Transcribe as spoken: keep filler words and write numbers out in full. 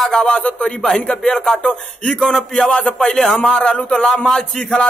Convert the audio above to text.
गावा से तोरी बहन के बेल काटो। ई कोनो पियावा से पहले हमार रहलू तो ला माल चीखला।